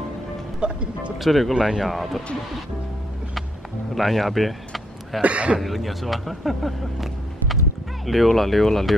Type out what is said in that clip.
这里有个蓝牙的，蓝牙边。哎呀，蓝牙热你是吧？溜了溜了溜。